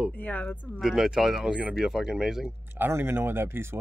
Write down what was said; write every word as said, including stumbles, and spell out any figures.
Yeah, that's a mad Didn't I tell you that was gonna be a fucking amazing? I don't even know what that piece was.